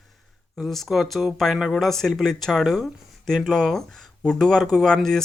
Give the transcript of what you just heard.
చూసుకోవచ్చు, పైన కూడా సెల్ఫ్లు ఇచ్చాడు. దీంట్లో వుడ్ వర్క్ కానీ.